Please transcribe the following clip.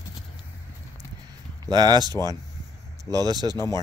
Last one. Lola says no more.